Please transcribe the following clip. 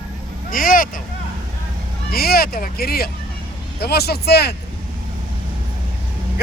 Не этого. Не этого, Кирилл. Того, что в центре.